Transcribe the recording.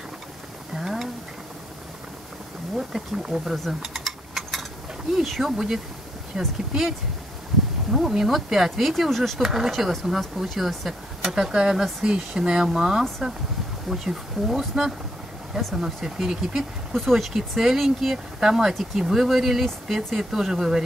Так, вот таким образом. И еще будет сейчас кипеть. Ну, минут 5. Видите уже, что получилось? У нас получилась вот такая насыщенная масса. Очень вкусно. Сейчас оно все перекипит. Кусочки целенькие, томатики выварились, специи тоже выварились.